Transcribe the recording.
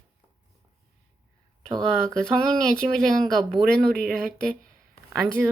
제가 그 성윤이의 취미생활과 모래놀이를 할 때 안 씻어.